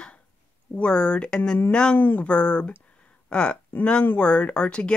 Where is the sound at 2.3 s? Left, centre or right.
Centre.